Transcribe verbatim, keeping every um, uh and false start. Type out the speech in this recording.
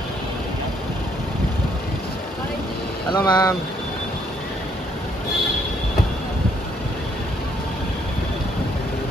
Hello ma'am.